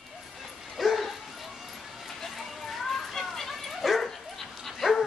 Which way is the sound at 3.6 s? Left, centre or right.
Centre.